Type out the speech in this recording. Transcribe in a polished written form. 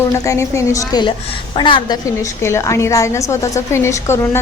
पूर्ण काही नाही फिनिश केलं, पण अर्धा फिनिश केलं आणि राजनं स्वतःचं फिनिश करून.